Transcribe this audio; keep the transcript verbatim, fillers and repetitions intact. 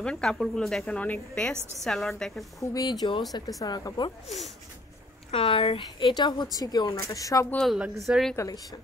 কাপড়গুলো দেখেন অনেক বেস্ট। সালোয়ার দেখেন, খুবই জোস একটা সালোয়ার কাপড়। আর এটা হচ্ছে কি ওড়নাটা, সবগুলো লাক্সারি কালেকশন।